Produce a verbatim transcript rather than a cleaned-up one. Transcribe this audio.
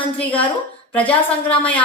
గారు ప్రజా సంగ్రామ.